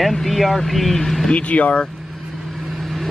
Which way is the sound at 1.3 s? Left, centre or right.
Left.